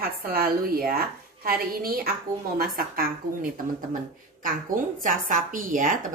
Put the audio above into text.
Sehat selalu ya. Hari ini aku mau masak kangkung nih teman-teman. Kangkung sapi ya.